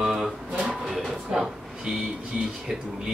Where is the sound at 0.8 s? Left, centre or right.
Centre.